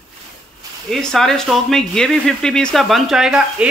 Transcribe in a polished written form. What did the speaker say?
इस सारे स्टॉक में ये भी 50 पीस का बंच आएगा।